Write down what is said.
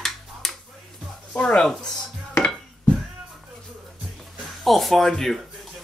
Or else I'll find you.